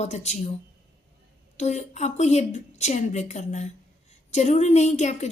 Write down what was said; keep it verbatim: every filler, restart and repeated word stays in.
बहुत अच्छी हो। तो आपको ये चैन ब्रेक करना है। ज़रूरी नहीं कि आपके।